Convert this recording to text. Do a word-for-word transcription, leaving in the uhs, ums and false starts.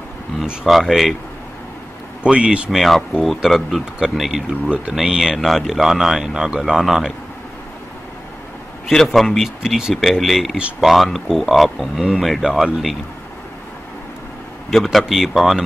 नुस्खा है, कोई इसमें आपको तरद्दुद करने की ज़रूरत नहीं है, ना जलाना है ना गलाना है। सिर्फ हम बिस्तरी से पहले इस पान को आप मुंह में डाल लें। जब तक ये पान।